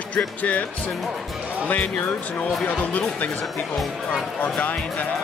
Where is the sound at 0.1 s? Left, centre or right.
Left.